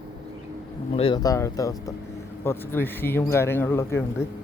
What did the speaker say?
നമ്മളിത് താഴത്തെ അവസ്ഥ. കുറച്ച് കൃഷിയും കാര്യങ്ങളിലൊക്കെ ഉണ്ട്.